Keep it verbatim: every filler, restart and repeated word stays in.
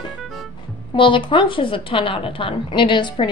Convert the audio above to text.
Well, the crunch is a ten out of ten. It is pretty.